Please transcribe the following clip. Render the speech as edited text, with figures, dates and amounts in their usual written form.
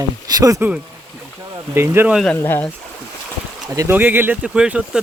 शोधून. डेंजर माणूस आणलास. अच्छा, दोघे गेले ते खुळे शोधतात.